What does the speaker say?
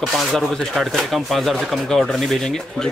5000 रुपये से स्टार्ट करें, कम 5000 से कम का ऑर्डर नहीं भेजेंगे।